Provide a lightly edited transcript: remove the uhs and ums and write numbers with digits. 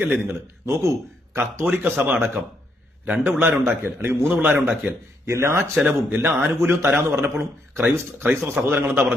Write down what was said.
അല്ലേ നിങ്ങൾ? നോക്കൂ, കത്തോലിക്ക സഭ അടക്കം 2 പിള്ളേരുണ്ടാക്കിയാൽ അല്ലെങ്കിൽ 3 പിള്ളേരുണ്ടാക്കിയാൽ എല്ലാ ചെലവും എല്ലാ ആനുകൂല്യവും തരാന്ന് പറഞ്ഞപ്പോഴും ക്രൈസ്തവ സഹോദരങ്ങൾ എന്താ പറഞ്ഞത്?